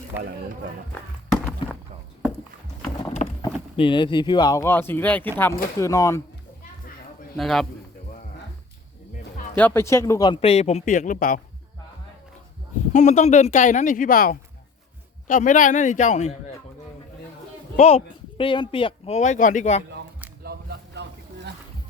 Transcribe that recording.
บ้านหลังนู้นก่อนเนาะ นี่ในทีพี่บ่าวก็สิ่งแรกที่ทำก็คือนอนนะครับ แต่ว่าเห็นแม่บอกว่า เดี๋ยวไปเช็คดูก่อนเปลผมเปียกหรือเปล่ามันต้องเดินไกลนะนี่พี่บ่าว เจ้าไม่ได้นะนี่เจ้านี่โอ้เปลมันเปียกเอาไว้ก่อนดีกว่า ลองคิดดูนะ